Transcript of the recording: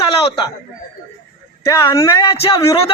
आला होता. त्या अन्यायाच्या विरोधात.